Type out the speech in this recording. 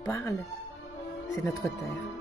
Parle, c'est notre terre.